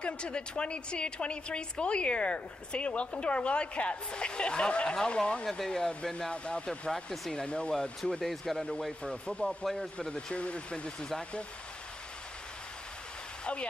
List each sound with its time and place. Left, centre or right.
0.0 s a woman's voice: left
8.2 s speech: centre
9.0 s a woman's voice: left